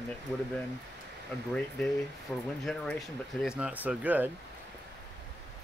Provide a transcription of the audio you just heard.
It would have been a great day for wind generation, but today's not so good.